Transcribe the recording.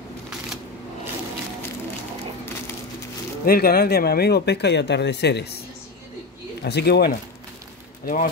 Del canal de mi amigo Pesca y Atardeceres. Así que bueno, le vamos.